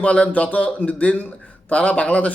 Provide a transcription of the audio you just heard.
বলেন, যতদিন তারা বাংলাদেশ।